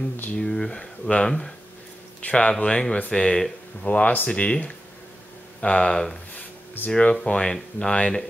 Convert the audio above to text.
Pendulum traveling with a velocity of 0.98